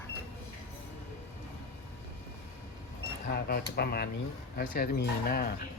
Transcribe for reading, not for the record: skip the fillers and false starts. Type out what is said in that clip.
ทางเราจะประมาณนี้ แล้วจะมีหน้า